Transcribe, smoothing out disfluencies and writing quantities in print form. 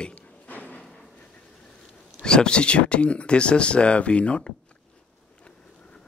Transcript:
Substituting this is V naught.